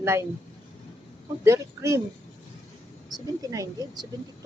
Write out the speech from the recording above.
9. Oh, dairy cream. 79 gid, 72.